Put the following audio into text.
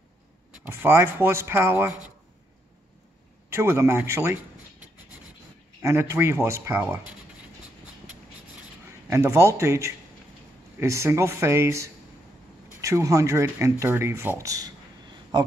A 5 horsepower, two of them actually, and a 3 horsepower. And the voltage is single phase, 230 volts.